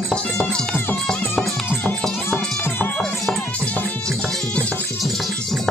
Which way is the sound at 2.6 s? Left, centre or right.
Left.